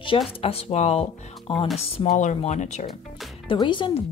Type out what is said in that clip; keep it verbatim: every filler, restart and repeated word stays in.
just as well on a smaller monitor. The reason